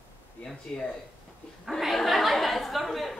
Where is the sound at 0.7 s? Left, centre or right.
Centre.